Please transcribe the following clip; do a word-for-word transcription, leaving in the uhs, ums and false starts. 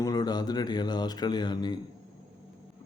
இவங்களோட அதிரடியால் ஆஸ்திரேலியா அணி.